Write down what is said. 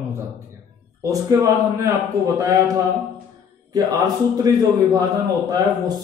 हो जाती है। उसके बाद हमने आपको बताया था कि अर्धसूत्री जो विभाजन होता है वो